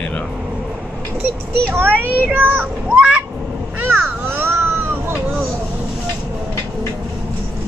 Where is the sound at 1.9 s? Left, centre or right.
Right.